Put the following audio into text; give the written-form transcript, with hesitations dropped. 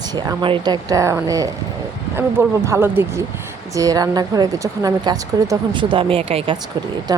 আমার এটা একটা মানে আমি বলবো ভালো দিকই যে রান্নাঘরে যখন আমি কাজ করি তখন শুধু আমি একাই কাজ করি। এটা।